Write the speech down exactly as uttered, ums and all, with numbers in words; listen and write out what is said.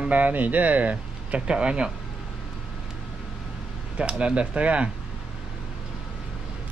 Gambar ni je. Cakap banyak. Cakap landas terang.